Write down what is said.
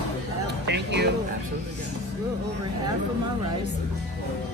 Thank you. A little over half of my rice.